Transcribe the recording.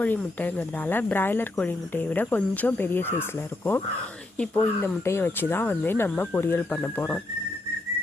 கோழி முட்டைங்கிறதால பிராய்லர் கோழி முட்டையை விட கொஞ்சம் பெரிய சைஸில் இருக்கும். இப்போது இந்த முட்டையை வச்சு தான் வந்து நம்ம பொரியல் பண்ண போகிறோம்.